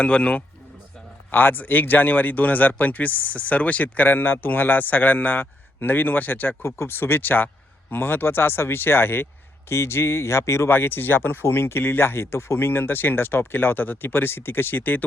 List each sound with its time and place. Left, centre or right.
0.0 s a man's voice: left
1.3 s speech: left
6.6 s speech: left
9.6 s speech: left
10.7 s speech: left
11.4 s speech: left
12.5 s speech: left